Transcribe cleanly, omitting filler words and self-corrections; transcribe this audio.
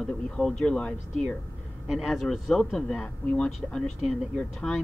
That we hold your lives dear. And as a result of that, we want you to understand that your time